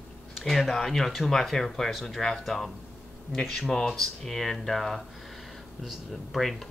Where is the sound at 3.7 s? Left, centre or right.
Centre.